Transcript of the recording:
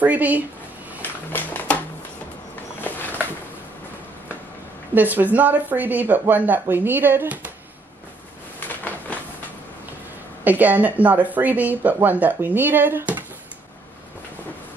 Freebie. This was not a freebie, but one that we needed. Again, not a freebie, but one that we needed.